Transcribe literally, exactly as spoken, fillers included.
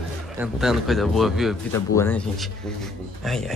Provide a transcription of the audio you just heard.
Cantando coisa boa, viu? Vida boa, né, gente? Ai, ai.